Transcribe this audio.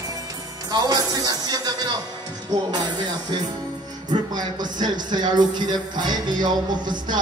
I one thing I save them, you know. Oh, why me I feel remind myself, say I rookie them, cause anyhow, I start.